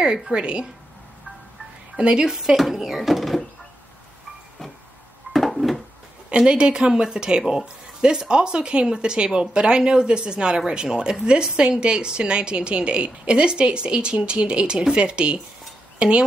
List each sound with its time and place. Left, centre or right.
0.0 s a woman's voice: right
2.0 s a woman's voice: right
2.3 s speech: centre
5.3 s a sound: centre
6.3 s a woman's voice: right